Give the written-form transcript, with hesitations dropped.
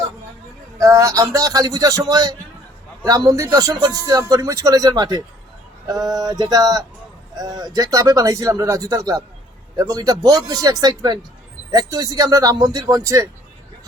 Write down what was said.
আমরা কালী পূজার সময় রাম মন্দির দর্শন করেছিলাম করিমগঞ্জ কলেজের মাঠে, যেটা যে ক্লাবে বানাইছিলাম আমরা, রাজুতাল ক্লাব। এবং এটা বহুত বেশি এক্সাইটমেন্ট। এক তো হয়েছে কি আমরা রাম মন্দির বনছে।